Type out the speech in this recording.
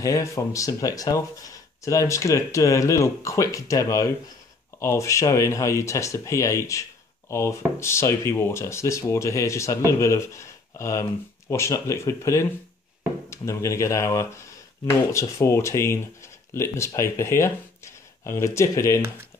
Here from Simplex Health. Today I'm just going to do a little quick demo of showing how you test the pH of soapy water. So this water here just had a little bit of washing up liquid put in, and then we're going to get our 0 to 14 litmus paper here. I'm going to dip it in.